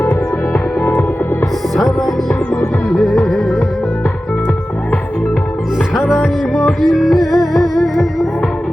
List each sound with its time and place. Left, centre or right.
0.1 s music: left
1.7 s music: centre
6.1 s music: centre